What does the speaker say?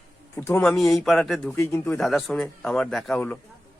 প্রথম আমি এই পাড়াতে ঢুকেই কিন্তু ওই দাদার সঙ্গে আমার দেখা হলো।